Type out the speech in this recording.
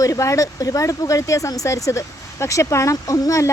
ഒരുപാട് ഒരുപാട് പുകഴ്ത്തിയാണ് സംസാരിച്ചത്. പക്ഷെ പണം ഒന്നുമല്ല.